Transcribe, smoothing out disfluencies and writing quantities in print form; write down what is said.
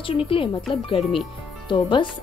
निकले मतलब गर्मी। तो बस।